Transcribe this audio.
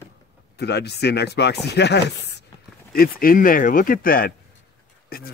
Did I just see an Xbox? Yes! It's in there. Look at that. It's